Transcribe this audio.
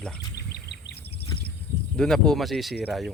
Doon na po masisira yung